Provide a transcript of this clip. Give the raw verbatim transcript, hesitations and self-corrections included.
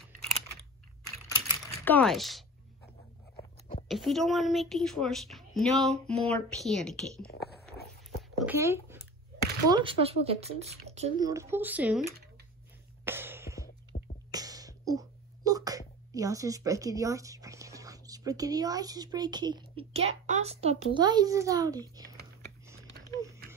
Guys, if you don't want to make things worse, no more panicking. Okay? Polar Express will get to, to the North Pole soon. Ooh, look. The ice is breaking, the ice is breaking, the ice is breaking, the ice is breaking. Get us the blazes out of here.